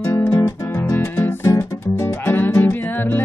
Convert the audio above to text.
Para aliviarle.